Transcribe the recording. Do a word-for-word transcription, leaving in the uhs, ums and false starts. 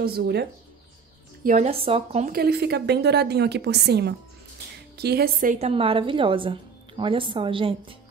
Gosura. E olha só como que ele fica bem douradinho aqui por cima. Que receita maravilhosa. Olha só, gente.